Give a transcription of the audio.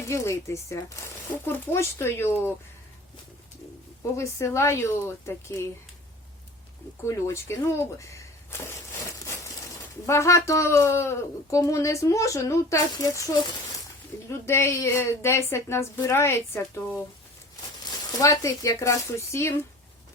Ділитися. Укрпочтою повисилаю такі кульочки. Ну, багато кому не зможу, ну так, якщо людей 10 назбирається, то хватить якраз усім.